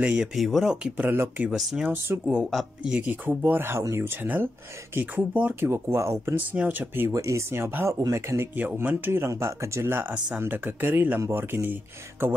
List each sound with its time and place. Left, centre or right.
0.0 s speech: centre
0.3 s speech: centre
0.8 s speech: right
1.5 s speech: centre
1.9 s speech: right
2.5 s speech: centre
3.1 s speech: right
5.7 s speech: right
6.3 s speech: right
7.1 s speech: right
8.5 s speech: right
9.3 s speech: right
10.1 s speech: centre
10.4 s speech: right